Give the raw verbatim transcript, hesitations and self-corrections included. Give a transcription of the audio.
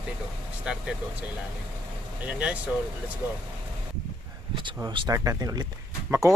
Starter doon sa ilalim. Ayan guys, so let's go. So start natin ulit. Mako.